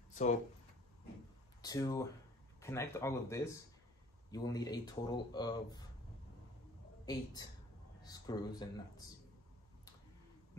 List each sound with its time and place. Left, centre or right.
0.1 s a sound: centre
1.6 s speech: centre
8.0 s speech: centre